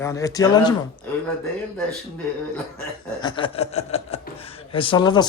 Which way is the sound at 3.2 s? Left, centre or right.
Centre.